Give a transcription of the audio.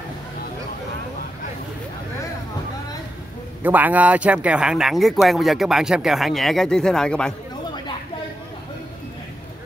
Các bạn xem kèo hạng nặng cái quen, bây giờ các bạn xem kèo hạng nhẹ cái như thế nào các bạn.